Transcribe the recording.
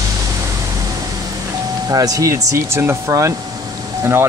Has heated seats in the front, an audio